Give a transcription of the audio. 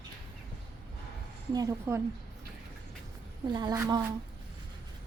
เนี่ยทุกคน เวลาเรามอง